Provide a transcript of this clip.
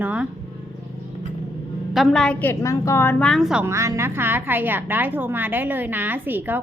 เนาะ กำไลเกล็ดมังกรว่าง2อันนะคะ ใครอยากได้โทรมาได้เลยนะ